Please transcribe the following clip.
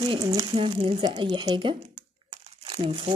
ان إحنا نلزق اي حاجة من فوق.